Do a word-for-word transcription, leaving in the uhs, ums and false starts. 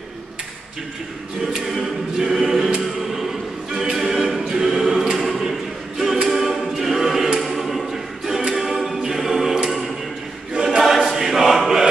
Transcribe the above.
Good night, sweetheart.